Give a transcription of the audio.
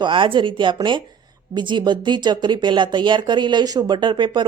તો આ જ રીતે આપણે બીજી બધી ચકરી પહેલાં તૈયાર કરી લઈશું બટર પેપર.